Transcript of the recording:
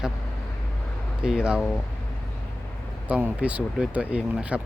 ครับ ที่เรา ต้องพิสูจน์ด้วยตัวเองนะครับ